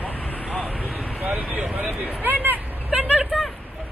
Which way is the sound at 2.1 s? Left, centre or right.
Right.